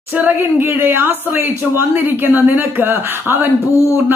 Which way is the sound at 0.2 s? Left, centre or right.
Right.